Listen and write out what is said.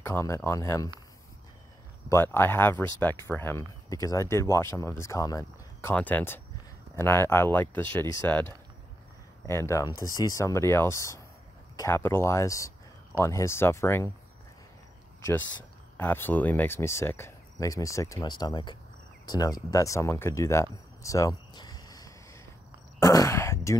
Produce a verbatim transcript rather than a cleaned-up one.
Comment on him, but I have respect for him because I did watch some of his comment content, and I, I liked the shit he said. And um, to see somebody else capitalize on his suffering just absolutely makes me sick. Makes me sick to my stomach to know that someone could do that. So do